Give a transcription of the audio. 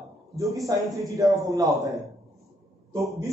जो कि sin 3 theta का फॉर्मूला होता है। तो।